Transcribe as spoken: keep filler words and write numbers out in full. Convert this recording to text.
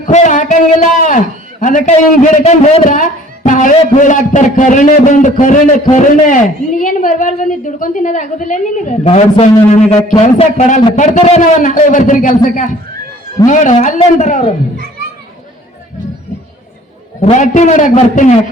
ಕೂಳ್ ಹಾಕಂಗಿಲ್ಲ. ಅದಕ್ಕ ಹಿಂಗ್ ಹಿಡ್ಕೊಂಡ್ ಹೋದ್ರ ತಾವೇ ಕೂಳ್ ಹಾಕ್ತಾರ. ಕರುಣೆ ಬಂದು ಕರುಣೆ ಕರುಣೆ. ನಿನಗೇನ್ ಬರ್ಬಾರ್ದು ಬಂದಿ, ದುಡ್ಕೊಂಡ್ ತಿನ್ನೋದು ಆಗುದಿಲ್ಲ ನಿನಗ? ಗೌಡ್ ಸ್ವಾಮಿ ನನಗ ಕೆಲ್ಸ ಕೊಡಲ್ಲ. ಕೊಡ್ತೀರ? ನಾವು ನಾಳೆ ಬರ್ತೀನಿ ಕೆಲ್ಸಕ್ಕ. ನೋಡು, ಅಲ್ಲಂತಾರ ಅವ್ರು. ರೊಟ್ಟಿ ಮಾಡಕ್ ಬರ್ತೀನಿ.